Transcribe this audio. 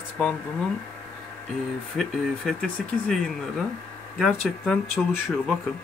Bandının FT8 yayınları gerçekten çalışıyor. Bakın.